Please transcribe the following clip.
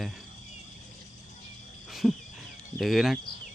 ดื้อนัก